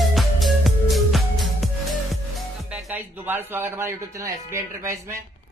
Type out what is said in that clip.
Welcome back guys, दोबारा स्वागत है हमारे YouTube channel SB enterprise में।